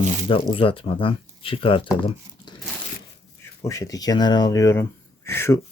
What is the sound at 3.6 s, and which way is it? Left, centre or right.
Speech, centre.